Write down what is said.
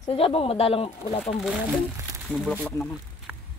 Sadya bang madalang wala pang bunga dun? May bulaklak naman.